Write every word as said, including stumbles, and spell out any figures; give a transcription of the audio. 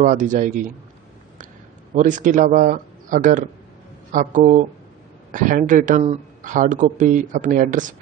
करवा दी जाएगी। और इसके अलावा अगर आपको hand written hard copy अपने एड्रेस।